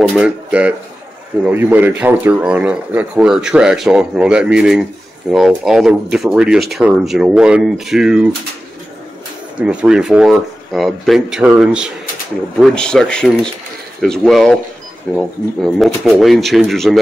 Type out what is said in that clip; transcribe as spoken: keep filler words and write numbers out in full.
Element that you know you might encounter on a, a Carrera track. So you know that meaning you know all the different radius turns, you know one, two, you know three and four, uh, bank turns, you know bridge sections as well, you know m- uh, multiple lane changes in.